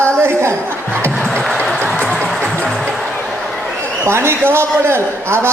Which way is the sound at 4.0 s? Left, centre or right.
Right.